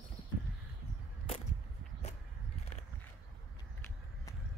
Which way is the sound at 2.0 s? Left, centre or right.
Left.